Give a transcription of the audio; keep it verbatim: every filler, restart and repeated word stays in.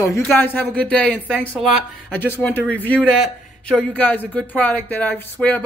So you guys have a good day, and thanks a lot. I just wanted to review that, show you guys a good product that I swear by.